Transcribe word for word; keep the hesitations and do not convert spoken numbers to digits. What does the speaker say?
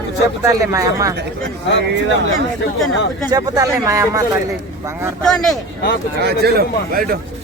చెప్పు తల్లి మా అమ్మ, చెప్పు తల్లి మా అమ్మ తల్లి బంగారు. కూర్చోండి. చలో బయట.